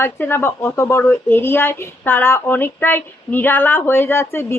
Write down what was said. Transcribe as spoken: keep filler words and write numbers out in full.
লাগছে না বা অত বড় এরিয়ায় তারা অনেকটাই নিরালা হয়ে যাচ্ছে।